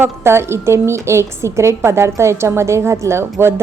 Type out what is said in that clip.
फक्त इथे मी एक सिक्रेट पदार्थ याच्यामध्ये घातलं व.